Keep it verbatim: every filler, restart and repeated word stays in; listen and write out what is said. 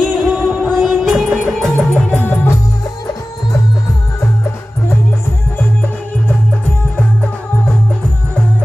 हो।